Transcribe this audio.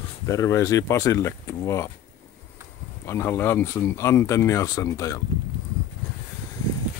Terveisiä Pasillekin vaan. Vanhalle antenniasentajalle.